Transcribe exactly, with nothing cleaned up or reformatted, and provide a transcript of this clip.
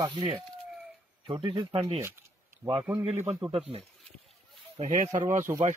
वाकली आहे, छोटीशीच फांदी आहे, वाकून गेली पण तुटत नाही. तर हे सर्व सुभाष.